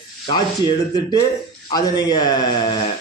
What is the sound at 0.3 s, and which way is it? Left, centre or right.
Speech, centre.